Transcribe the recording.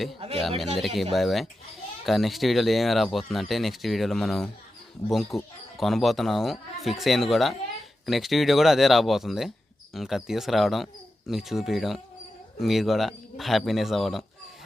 ఇక మీ అందరికీ bye bye. ఇంకా నెక్స్ట్ వీడియోలో ఏమి రాబోతుందంటే, నెక్స్ట్ వీడియోలో మనం బొంకు కొనబోతున్నాము, ఫిక్స్ అయింది కూడా. నెక్స్ట్ వీడియో కూడా అదే రాబోతుంది. ఇంకా తీసుకురావడం, మీకు చూపించడం, మీరు కూడా హ్యాపీనెస్ అవ్వడం.